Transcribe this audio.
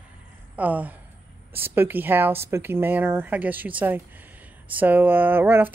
Spooky house, spooky manor, I guess you'd say. So right off